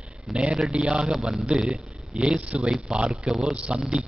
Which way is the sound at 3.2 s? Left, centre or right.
Centre.